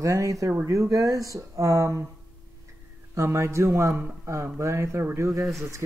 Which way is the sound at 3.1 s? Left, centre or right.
Right.